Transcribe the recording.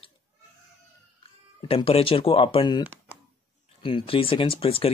Temperature को up and 3 seconds press.